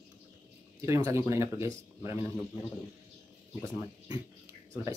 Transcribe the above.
Ito yung saging ko na in-upload, guys. Marami nang hinog. Meron pa doon. Bukas naman. So, naka